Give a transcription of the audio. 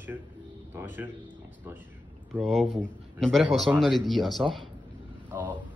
16، 15. برافو. إحنا امبارح وصلنا لدقيقة، صح؟ آه.